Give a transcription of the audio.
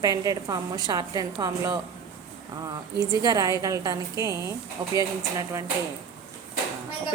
Expanded form, short and ఫామ్లో ఈజీగా రాయగలటానికి ఉపయోగించినటువంటి.